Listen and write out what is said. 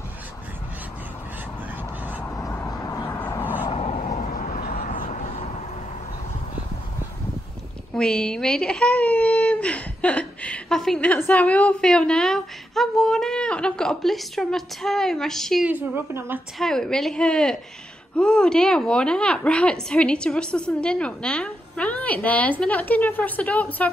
We made it home. I think that's how we all feel now. I'm worn out and I've got a blister on my toe. My shoes were rubbing on my toe. It really hurt. Oh dear, I'm worn out. Right, so we need to rustle some dinner up now. Right, there's my little dinner I've rustled up. So I